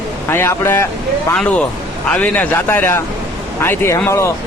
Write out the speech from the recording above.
અહીંયા આપણે પાંડવો આવીને જાતા રહ્યા. અહીંથી હેમાળો.